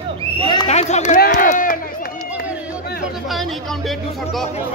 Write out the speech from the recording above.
Time सक्यो।